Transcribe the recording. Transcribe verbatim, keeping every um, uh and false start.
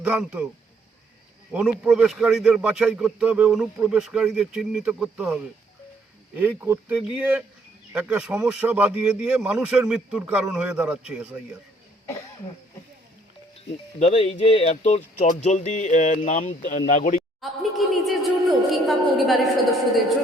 সিদ্ধান্ত, অনুপ্রবেশকারীদের বাছাই করতে হবে, অনুপ্রবেশকারীদের চিহ্নিত করতে হবে। এই করতে গিয়ে একটা সমস্যা বাদিয়ে দিয়ে মানুষের মৃত্যুর কারণ হয়ে দাঁড়াচ্ছে এসআইআর। দাদা, এই যে এত চটজলদি আহ, নাম আহ, নাগরিক আপনি কি নিজের জন্য কিংবা পরিবারের সদস্যদের জন্য?